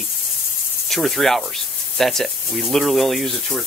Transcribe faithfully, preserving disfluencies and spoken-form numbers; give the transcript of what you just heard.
two or three hours. That's it. We literally only use it two or